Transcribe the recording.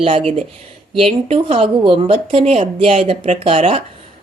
ಲಾಗಿದೆ. 8 ಹಾಗೂ 9ನೇ ಅಧ್ಯಾಯದ ಪ್ರಕಾರ.